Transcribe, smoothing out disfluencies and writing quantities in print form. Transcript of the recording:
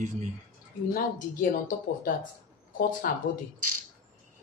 Me. You knack the girl on top of that, cut her body.